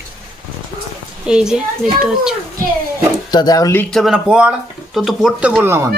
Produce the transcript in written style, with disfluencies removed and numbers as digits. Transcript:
এই যে দেখতে পাচ্ছ। তা দেখো, লিখতে হবে না, পড়। তো পড়তে বললাম আমি।